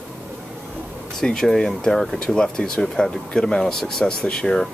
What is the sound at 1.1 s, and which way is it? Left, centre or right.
Speech, centre.